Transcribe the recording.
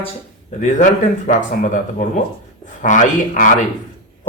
আছে। Resultant flux আমরা দাঁড়াতে পারবো ফাই আর এফ।